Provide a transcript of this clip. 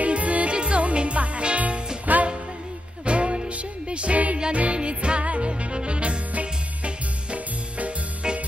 你自己总明白。请快快离开我的身边，谁要你理睬？